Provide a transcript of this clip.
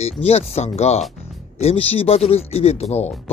宮地さんが MC バトルイベントの。